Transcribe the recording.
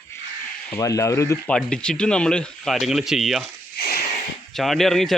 അപ്പോൾ എല്ലാവരും ഇത് പഠിച്ചിട്ട് നമ്മൾ കാര്യങ്ങൾ ചെയ്യുക. ചാടി ഇറങ്ങി.